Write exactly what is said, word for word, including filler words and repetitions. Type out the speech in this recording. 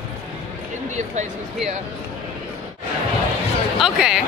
Indian place was here. Okay.